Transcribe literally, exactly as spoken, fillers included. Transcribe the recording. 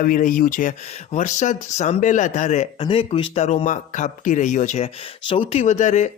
આવી રહ્યું છે. વરસાદ સાંબેલા ધારે અનેક વિસ્તારોમાં ખાબકી રહ્યો છે. સૌથી વધારે.